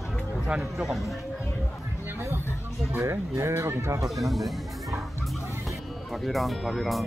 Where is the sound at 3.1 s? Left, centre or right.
Right.